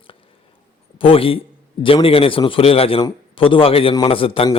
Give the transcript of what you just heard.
போகி, ஜெமினி கணேசனும் சுரேராஜனும், பொதுவாக என் மனசு தங்கம்.